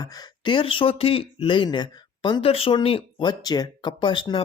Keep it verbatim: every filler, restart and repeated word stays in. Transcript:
તેરસોથી લઈને પંદરસોની વચ્ચે કપાસના.